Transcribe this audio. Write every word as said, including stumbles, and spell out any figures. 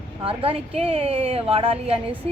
ఆర్గానిక్కే వాడాలి అనేసి.